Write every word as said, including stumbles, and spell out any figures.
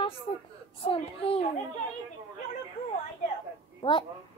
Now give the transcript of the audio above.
Champagne. What?